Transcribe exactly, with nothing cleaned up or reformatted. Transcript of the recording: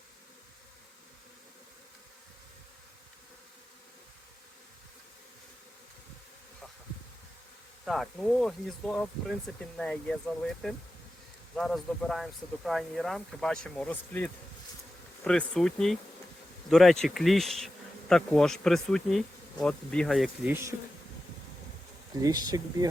Так, ну гніздо, в принципі, не є залитим. Зараз добираємося до крайньої рамки, бачимо, розплід присутній. До речі, кліщ також присутній. От бігає кліщик. Кліщик бігає.